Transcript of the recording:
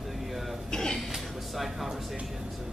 With side conversations.